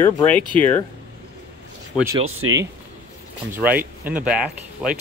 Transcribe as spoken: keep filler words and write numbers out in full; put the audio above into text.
Rear brake here, which you'll see, comes right in the back like